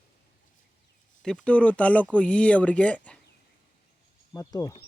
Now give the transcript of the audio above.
ತಿಪಟೂರು ತಾಲೂಕು ಅವರಿಗೆ ಮತ್ತು.